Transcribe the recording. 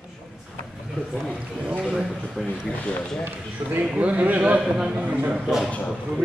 Ecco, c'è poi in.